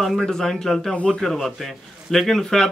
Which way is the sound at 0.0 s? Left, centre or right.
Centre.